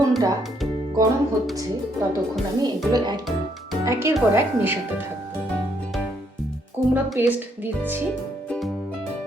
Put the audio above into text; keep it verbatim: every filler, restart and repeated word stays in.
ফোড়নটা গরম হচ্ছে ততক্ষণ আমি এগুলো এক একের পর এক মেশাতে থাকবো। কুমড়ো পেস্ট দিচ্ছি।